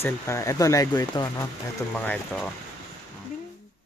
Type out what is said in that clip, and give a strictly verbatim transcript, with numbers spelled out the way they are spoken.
Pa. Ito, Lego ito, no? Ito mga ito.